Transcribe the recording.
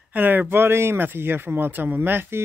Hello everybody, Matthew here from Wild Time with Matthew.